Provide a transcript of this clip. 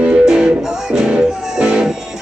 I can play.